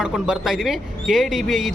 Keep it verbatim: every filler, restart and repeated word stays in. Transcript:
ಮಾಡ್ಕೊಂಡು ಬರ್ತಾ ಇದೀವಿ. K D B.